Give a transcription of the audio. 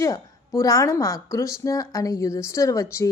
પુરાણમાં કૃષ્ણ અને યુધિષ્ઠિર વચ્ચે.